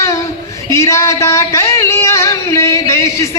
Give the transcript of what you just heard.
इरादा कर लिया हमने देश से।